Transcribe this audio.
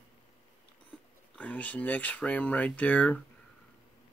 There's the next frame right there.